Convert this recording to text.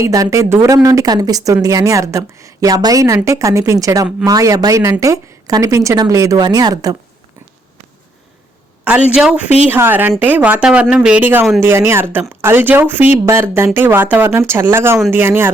అంటే దూరం నుండి కనిపిస్తుంది అని అర్థం. యబైన్ అంటే కనిపించడం, మా యబైన్ అంటే కనిపించడం లేదు అని అర్థం. అల్జౌ ఫీ హార్ అంటే వాతావరణం వేడిగా ఉంది అని అర్థం. అల్జౌ ఫీ బర్ద్ అంటే వాతావరణం చల్లగా ఉంది అని అర్థం.